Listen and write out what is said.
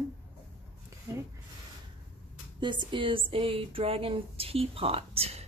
Okay. This is a dragon teapot.